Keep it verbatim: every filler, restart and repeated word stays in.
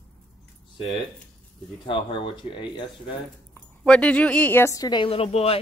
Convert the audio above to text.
Sit. Did you tell her what you ate yesterday? What did you eat yesterday, little boy?